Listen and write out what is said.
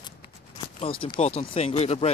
Most important thing with the bread.